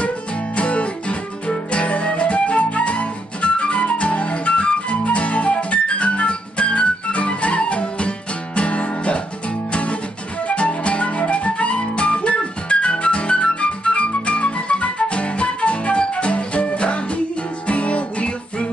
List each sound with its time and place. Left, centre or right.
0.6 s music: left
10.5 s flute: left
17.6 s music: left